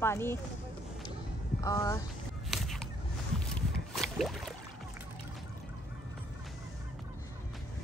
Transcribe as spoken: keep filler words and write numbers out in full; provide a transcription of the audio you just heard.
पानी और।